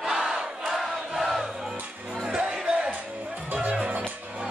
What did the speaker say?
Baby.